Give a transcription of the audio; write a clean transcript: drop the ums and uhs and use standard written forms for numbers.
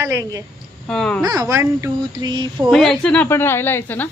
लेंगे. ना, 1 2 3 4. मग यायचं ना, आपण राहायला यायचं ना.